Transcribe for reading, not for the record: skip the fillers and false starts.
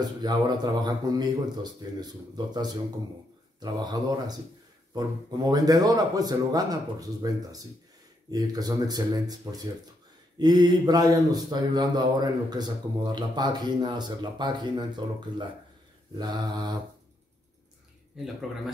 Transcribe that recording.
Ya ahora trabaja conmigo, entonces tiene su dotación como trabajadora, ¿sí? Como vendedora, pues se lo gana por sus ventas, ¿sí? Y que son excelentes, por cierto. Y Brian nos está ayudando ahora en lo que es acomodar la página, hacer la página, en todo lo que es la programación.